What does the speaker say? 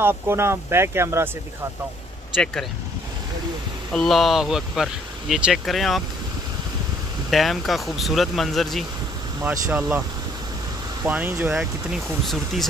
आपको ना back camera से दिखाता हूँ, चेक करें। अल्लाहु अकबर, ये चेक करें आप डैम का खूबसूरत मंज़र जी, माशाअल्लाह। पानी जो है कितनी खूबसूरती से।